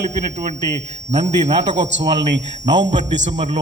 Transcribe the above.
కలిపినటువంటి నంది నాటకోత్సవాల్ని నవంబర్ డిసెంబర్లో.